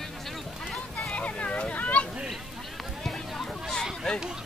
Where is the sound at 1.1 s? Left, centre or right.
Left.